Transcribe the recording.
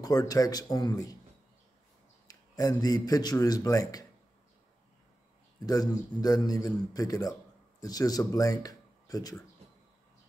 Cortex only. And the picture is blank. It doesn't even pick it up. It's just a blank picture.